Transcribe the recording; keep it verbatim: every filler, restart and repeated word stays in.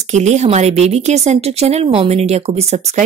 के लिए हमारे baby care centric channel Mom in India को भी सब्सक्राइब।